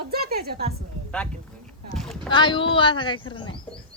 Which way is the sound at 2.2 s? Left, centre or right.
Centre.